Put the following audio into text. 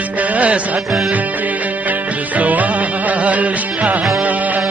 ተሳትፌ ልሰዋልሽ።